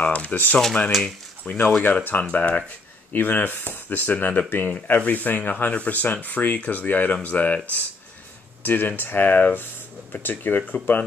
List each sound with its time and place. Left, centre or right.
0.0 s speech: left
8.6 s speech: left